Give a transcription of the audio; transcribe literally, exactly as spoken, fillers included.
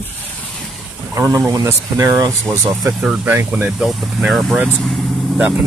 I remember when this Panera was a Fifth Third Bank, when they built the Panera Breads. That